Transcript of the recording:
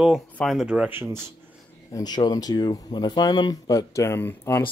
Find the directions and show them to you when I find them, but honestly,